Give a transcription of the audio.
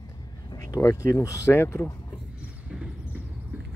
Estou aqui no centro.